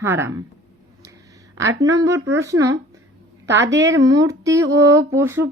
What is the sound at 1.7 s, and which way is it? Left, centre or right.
Speech, centre.